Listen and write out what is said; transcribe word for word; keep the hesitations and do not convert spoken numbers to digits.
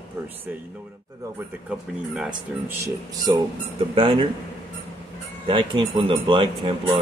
Per se, you know what I'm talking about with the company master and shit. So the banner that came from the Black Templar.